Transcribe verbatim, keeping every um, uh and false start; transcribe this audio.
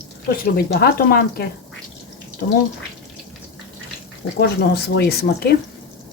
Хтось любить багато манки, тому у кожного свої смаки.